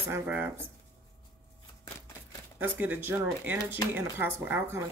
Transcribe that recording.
Sign vibes. Let's get a general energy and a possible outcome and